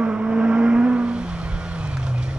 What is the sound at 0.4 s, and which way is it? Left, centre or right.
Vehicle, right.